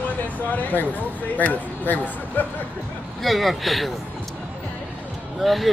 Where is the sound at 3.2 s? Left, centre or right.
Centre.